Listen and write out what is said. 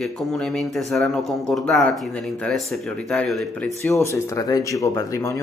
Che comunemente saranno concordati nell'interesse prioritario del prezioso e strategico patrimonio.